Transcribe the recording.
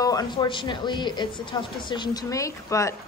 Unfortunately, it's a tough decision to make, but